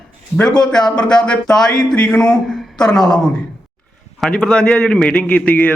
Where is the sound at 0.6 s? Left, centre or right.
Centre.